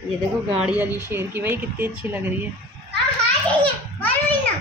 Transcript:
ये देखो गाड़ी वाली शेर की भाई कितनी अच्छी लग रही है।